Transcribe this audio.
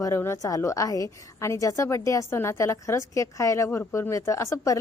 भरवणं चालू आहे. आणि ज्याचा बड्डे असतो ना, त्याला खरंच केक खायला भरपूर मिळतं असं.